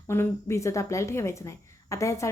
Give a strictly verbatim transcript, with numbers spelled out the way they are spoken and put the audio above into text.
म्हणून भिजत आपल्याला ठेवायचं नाही. आता या.